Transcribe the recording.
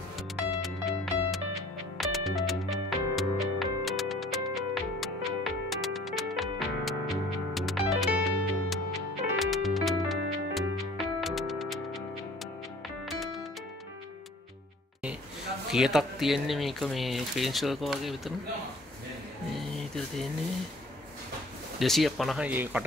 කියතක් තියෙන්නේ මේක මේ ෆේන්ෂල් එක වගේ විතර. මේ විතර තියෙන්නේ 250 ඒ කට.